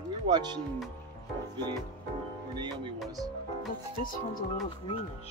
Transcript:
We were watching a video where Naomi was. Look, this one's a little greenish.